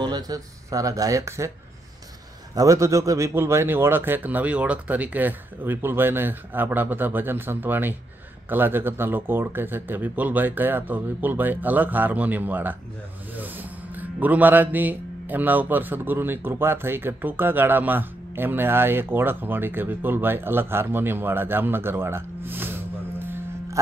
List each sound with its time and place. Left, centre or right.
0.0 s a sound: right
0.7 s speech: right
2.5 s speech: right
3.3 s a man's voice: right